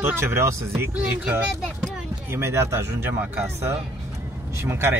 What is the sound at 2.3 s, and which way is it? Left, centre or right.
A man's voice, right.